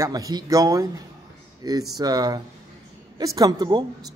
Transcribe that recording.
Got my heat going. It's comfortable. It's